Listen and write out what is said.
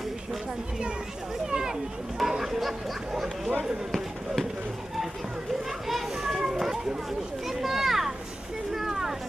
Це наш! Це наш!